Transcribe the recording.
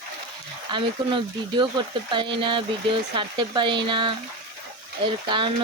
আমি কোনো ভিডিও করতে পারি না, ভিডিও ছাড়তে পারি না। এর কারণ।